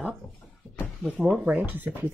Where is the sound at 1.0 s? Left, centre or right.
Right.